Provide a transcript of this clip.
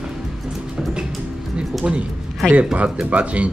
でここにテープ貼ってバチン。